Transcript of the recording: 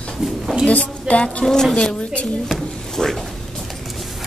The Statue of Liberty. Great.